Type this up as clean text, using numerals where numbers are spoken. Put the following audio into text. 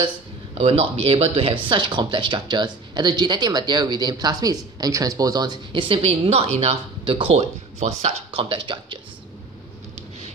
Will not be able to have such complex structures, as the genetic material within plasmids and transposons is simply not enough to code for such complex structures.